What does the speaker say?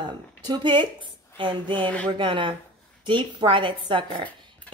Toothpicks, and then we're gonna deep fry that sucker.